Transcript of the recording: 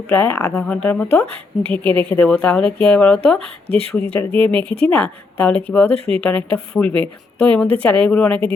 প্রায় আধা ঘন্টার মতো ঢেকে রেখে দেবো। তাহলে কী হয় বলো তো, যে সুজিটা দিয়ে মেখেছি না, তাহলে কী বলতো সুজিটা অনেকটা ফুলবে। তো এর মধ্যে চালের গুঁড়ো অনেকে।